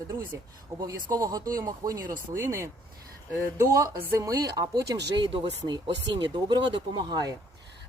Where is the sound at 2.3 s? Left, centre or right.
Right.